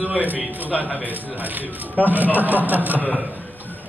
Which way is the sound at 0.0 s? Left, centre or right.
Right.